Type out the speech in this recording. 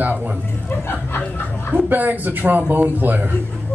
That one. Who bangs a trombone player?